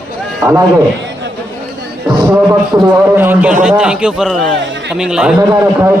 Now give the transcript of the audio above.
అలాగే శివభక్తులు ఎవరైనా ఉంటే కూడా Thank you for coming live. అన్నదాన.